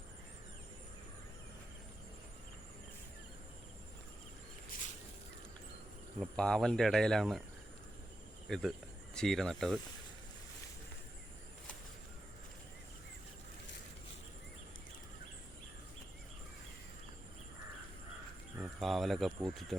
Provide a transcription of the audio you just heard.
നമ്മൾ പാവലിന്റെ ഇടയിലാണ് ഇത് ചീര നട്ടത്. പാവലൊക്കെ പൂത്തിട്ട്.